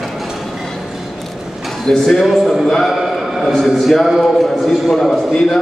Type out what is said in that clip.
Deseo saludar al licenciado Francisco Labastida.